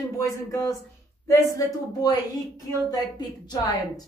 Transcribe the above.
Boys and girls, this little boy, he killed that big giant.